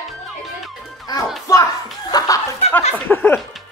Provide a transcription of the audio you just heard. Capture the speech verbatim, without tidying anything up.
Ow! Fuck!